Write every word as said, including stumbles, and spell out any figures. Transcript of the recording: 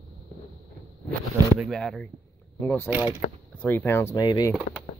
Another big battery. I'm gonna say like three pounds maybe.